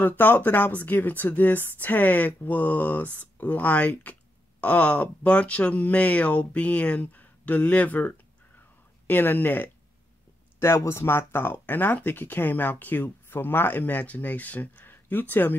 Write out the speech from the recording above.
The thought that I was given to this tag was like a bunch of mail being delivered in a net. That was my thought. And I think it came out cute for my imagination. You tell me.